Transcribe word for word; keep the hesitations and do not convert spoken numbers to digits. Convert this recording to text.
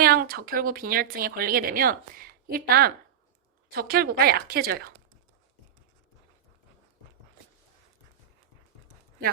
모양 적혈구 빈혈증에 걸리게 되면 일단 적혈구가 약해져요.